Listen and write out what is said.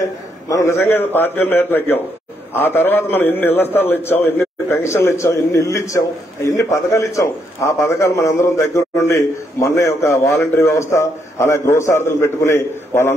మనం నిజంగా 25,000 మేర తగ్గాం. ఆ తర్వాత మనం ఎన్ని ఇళ్ల స్థలాలు ఇచ్చాం, ఎన్ని పెన్షన్లు ఇచ్చాం, ఎన్ని ఇల్లు ఇచ్చాం, ఎన్ని పథకాలు ఇచ్చాం. ఆ పథకాలు మనందరం దగ్గర నుండి మొన్నే ఒక వాలంటరీ వ్యవస్థ, అలాగే గృహసారథులు పెట్టుకుని వాళ్ళ.